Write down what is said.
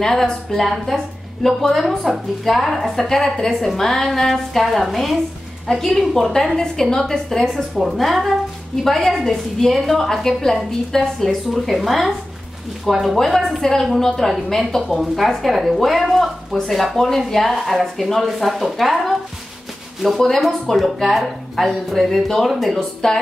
Plantas, lo podemos aplicar hasta cada 3 semanas, cada mes. Aquí lo importante es que no te estreses por nada y vayas decidiendo a qué plantitas les surge más, y cuando vuelvas a hacer algún otro alimento con cáscara de huevo, pues se la pones ya a las que no les ha tocado. Lo podemos colocar alrededor de los tallos.